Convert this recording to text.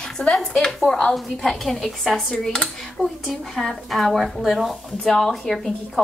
So that's it for all of the Petkin accessories. We do have our little doll here, Pinky.